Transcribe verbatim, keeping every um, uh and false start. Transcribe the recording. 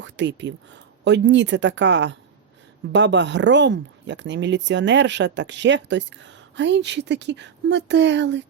Типів. Одні — це така баба Гром, як не міліціонерша, так ще хтось, а інші такі метелики.